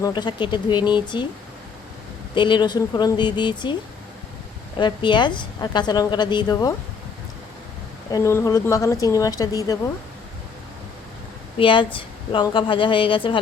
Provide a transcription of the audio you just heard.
নোটে শাক কেটে ধুয়ে নিয়েছি, তেলে রসুন ফোড়ন দিয়ে দিয়েছি। এবার পেঁয়াজ আর কাঁচা লঙ্কাটা দিয়ে দেবো। নুন হলুদ মাখানো চিংড়ি মাছটা দিয়ে দেবো। পেঁয়াজ লঙ্কা ভাজা হয়ে গেছে।